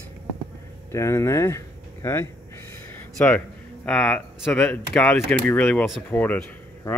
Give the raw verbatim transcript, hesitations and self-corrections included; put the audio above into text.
Down in there, okay. So, uh, so that guard is gonna be really well supported.